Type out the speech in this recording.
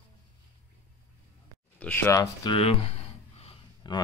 The shaft through.